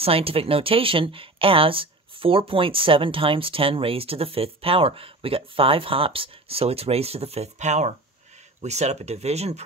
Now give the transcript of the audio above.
Scientific notation as 4.7 times 10 raised to the fifth power. We got 5 hops, so it's raised to the fifth power. We set up a division